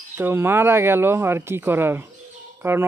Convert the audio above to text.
তো মারা গেল, আর কি করার, কারণ।